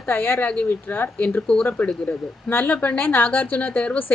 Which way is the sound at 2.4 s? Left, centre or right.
Left.